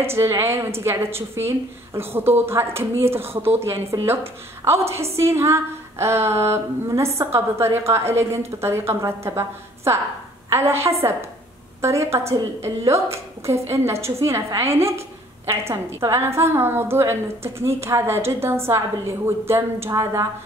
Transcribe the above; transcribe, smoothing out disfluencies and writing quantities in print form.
للعين وانت قاعدة تشوفين الخطوط، كمية الخطوط يعني في ال look، أو تحسينها منسقة بطريقة elegant، بطريقة مرتبة. فعلى حسب طريقة ال look وكيف انه تشوفينه في عينك اعتمدي. طبعا أنا فاهمة موضوع انه التكنيك هذا جدا صعب، اللي هو الدمج هذا.